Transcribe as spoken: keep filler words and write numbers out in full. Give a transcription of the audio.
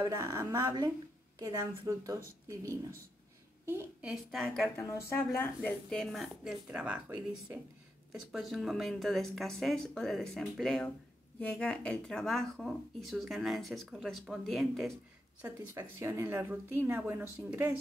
Amable que dan frutos divinos. Y esta carta nos habla del tema del trabajo y dice: después de un momento de escasez o de desempleo, llega el trabajo y sus ganancias correspondientes, satisfacción en la rutina, buenos ingresos.